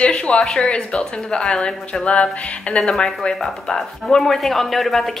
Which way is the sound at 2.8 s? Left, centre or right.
Centre.